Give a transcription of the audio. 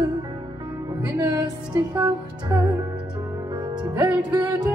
Wohin es dich auch trägt, die Welt wird.